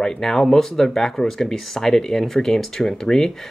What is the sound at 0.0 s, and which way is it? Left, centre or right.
Speech, centre.